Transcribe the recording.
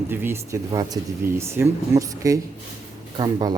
228 морський камбала.